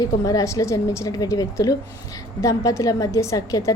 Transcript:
కుంభరాశిలో జన్మించినటువంటి వ్యక్తులు దంపతుల మధ్య సఖ్యత.